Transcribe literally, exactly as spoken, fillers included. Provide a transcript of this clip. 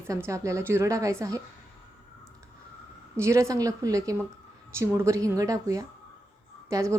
चमचा आपल्याला जिरं टाकायचं आहे. जिरं चांगलं फुललं की मग चिमूटभर हिंग टाकूया. त्याचबरोबर.